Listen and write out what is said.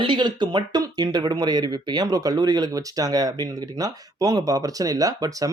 பள்ளிகளுக்கு மட்டும் இன்று விடுமுறை அறிவிப்பு. ஏன் ப்ரோ கல்லூரிகளுக்கு வச்சுட்டாங்க அப்படின்னு வந்து கேட்டீங்கன்னா, போங்கப்பா பிரச்சனை இல்லை. பட்.